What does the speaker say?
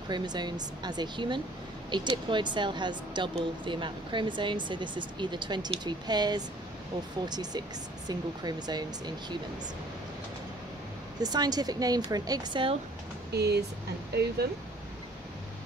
Chromosomes as a human. A diploid cell has double the amount of chromosomes, so this is either 23 pairs or 46 single chromosomes in humans. The scientific name for an egg cell is an ovum.